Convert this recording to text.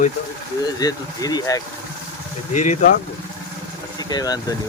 હોય તો. જે તું ધીરી હાક. ધીરી તો હાકું. પછી કઈ વાંધો નહીં.